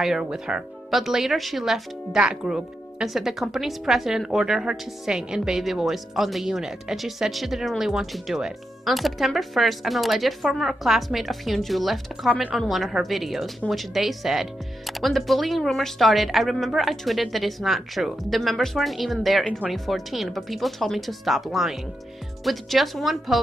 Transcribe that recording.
With her. But later she left that group and said the company's president ordered her to sing in baby voice on the unit, and she said she didn't really want to do it. On September 1st, an alleged former classmate of Hyunjoo left a comment on one of her videos in which they said, "When the bullying rumor started, I remember I tweeted that it's not true. The members weren't even there in 2014, but people told me to stop lying." With just one post,